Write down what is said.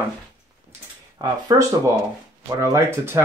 First of all, what I like to tell